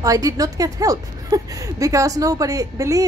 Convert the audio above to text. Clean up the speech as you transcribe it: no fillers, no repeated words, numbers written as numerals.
I did not get help because nobody believed.